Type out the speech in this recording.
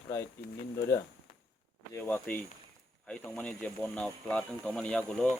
Prai 3 din dhore je watwi phai tongmani, je bonna flood wng tongmani yagulo.